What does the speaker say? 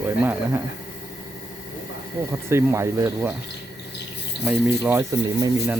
วยมากนะฮะ โอ้คัดซีใหม่เลยดูว่า ไม่มีรอยสนิมไม่มีนั่น